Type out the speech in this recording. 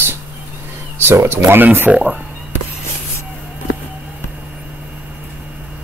So it's 1 and 4.